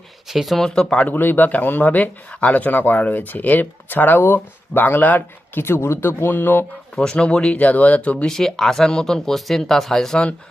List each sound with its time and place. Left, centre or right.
0.3 s speech: centre
1.0 s speech: left
6.9 s speech: centre
8.3 s speech: centre